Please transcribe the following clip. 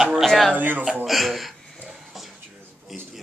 Words on our uniforms, right? You